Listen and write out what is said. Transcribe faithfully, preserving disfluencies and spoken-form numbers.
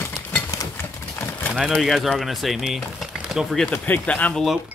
And I know you guys are all gonna say me. Don't forget to pick the envelope.